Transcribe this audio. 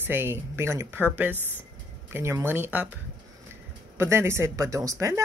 Say being on your purpose, getting your money up. But then they said, but don't spend that.